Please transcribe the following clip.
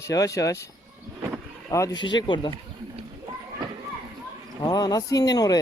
Yavaş yavaş. Aa, düşecek orada. Aa, nasıl indin oraya?